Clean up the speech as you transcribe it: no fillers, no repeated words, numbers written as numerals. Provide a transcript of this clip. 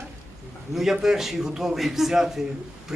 Ну, я перший готовий взяти.